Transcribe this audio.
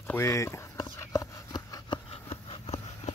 Wait.